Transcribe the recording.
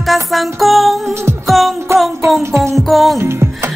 San kon, kon, kon, kon, kon, kon.